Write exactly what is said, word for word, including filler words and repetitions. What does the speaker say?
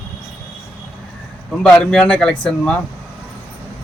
ரொம்ப அருமையான கலெக்ஷன்மா.